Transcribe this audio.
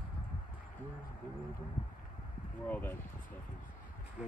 Where's the Where all that stuff is.